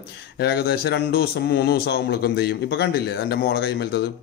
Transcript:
ഏകദേശം 2 ദിവസം 3 ദിവസം ആകുമ്പോഴേക്കും എന്ത് ചെയ്യും, ഇപ്പം കണ്ടില്ലേ എന്റെ മോളെ കൈമേലത്തത്.